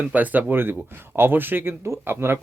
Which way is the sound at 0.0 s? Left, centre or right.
Right.